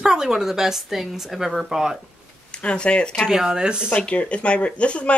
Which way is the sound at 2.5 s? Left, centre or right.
Centre.